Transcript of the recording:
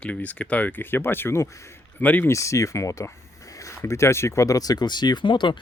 Із Китаю, яких я бачив, ну, на рівні з CF Moto. Дитячий квадроцикл CF Moto.